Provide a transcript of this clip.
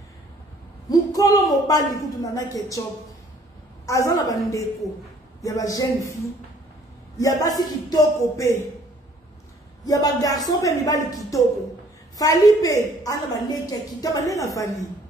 Mokolo mobali kutu Nana Ketchup aza na bandeko ya ba jeune fille, ya basi kitoko mpe ya bagarçon mpe mibali kitoko. Fally mpe ana baleki ya kitoko, balenga Fally.